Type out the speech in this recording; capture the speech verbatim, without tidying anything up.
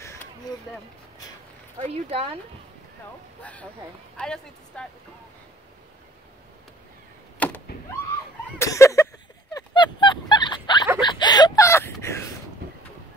Move them. Are you done? No. Okay. I just need to start the car.